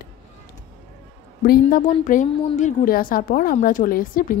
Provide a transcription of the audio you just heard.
বৃন্দাবন প্রেম মন্দির ঘুরে আসার পর আমরা চলে এসেছি।